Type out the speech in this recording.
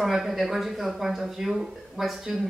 From a pedagogical point of view, what students